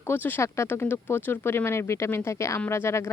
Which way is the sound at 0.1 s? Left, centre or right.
Left.